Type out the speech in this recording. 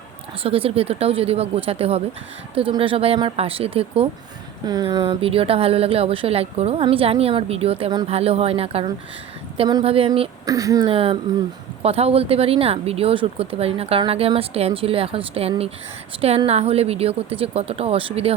শোকেসের ভেতরটাও যদিও বা গোছাতে হবে। তো তোমরা সবাই আমার পাশে থেকো। ভিডিওটা ভালো লাগলে অবশ্যই লাইক করো। আমি জানি আমার ভিডিও তেমন ভালো হয় না, কারণ তেমনভাবে আমি কথাও বলতে পারি না, ভিডিও শ্যুট করতে পারি না, কারণ আগে আমার স্ট্যান্ড ছিল, এখন স্ট্যান্ড নেই। স্ট্যান্ড না হলে ভিডিও করতে যে কতটা অসুবিধে।